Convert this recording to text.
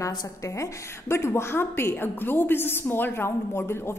सकते हैं, बट वहां पे a globe is a small round model of